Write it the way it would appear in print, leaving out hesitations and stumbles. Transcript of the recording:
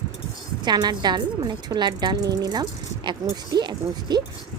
চানার ডাল মানে ছোলার ডাল নিয়ে নিলাম এক মুষ্টি, এক মুষ্টি।